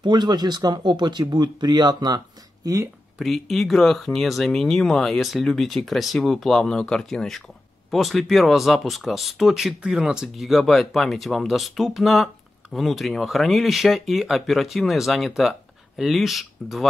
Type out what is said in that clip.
Пользовательском опыте будет приятно и при играх незаменимо, если любите красивую плавную картиночку. После первого запуска 114 гигабайт памяти вам доступно, внутреннего хранилища, и оперативной занято лишь 2